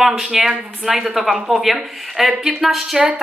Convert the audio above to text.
Łącznie, jak znajdę, to Wam powiem, 15.